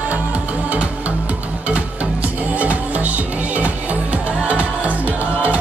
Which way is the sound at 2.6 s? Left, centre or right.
Right.